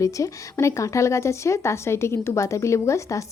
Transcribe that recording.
রয়েছে, মানে কাঁঠাল গাছ আছে, তার সাইডে কিন্তু বাতাবি লেবু গাছ, তার।